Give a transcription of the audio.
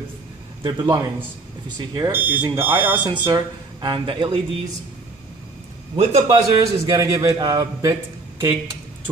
Their belongings. If you see here, using the IR sensor and the LEDs with the buzzers is gonna give it a bit kick.